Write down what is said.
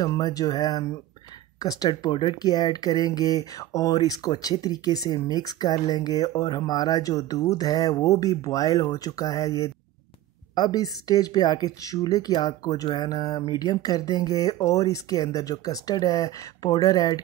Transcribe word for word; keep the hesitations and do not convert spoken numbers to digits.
चम्मच जो है हम कस्टर्ड पाउडर की ऐड करेंगे और इसको अच्छे तरीके से मिक्स कर लेंगे। और हमारा जो दूध है वो भी बॉयल हो चुका है। ये अब इस स्टेज पे आके चूल्हे की आग को जो है ना मीडियम कर देंगे और इसके अंदर जो कस्टर्ड है पाउडर ऐड।